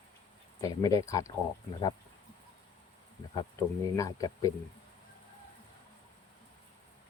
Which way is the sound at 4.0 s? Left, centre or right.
Centre.